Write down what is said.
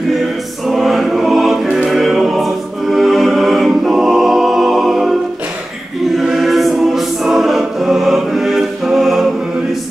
Szárnyra örömdal. Jézus szerette, védte, őrizte.